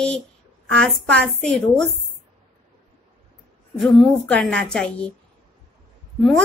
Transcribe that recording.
आसपास से रोज रिमूव करना चाहिए।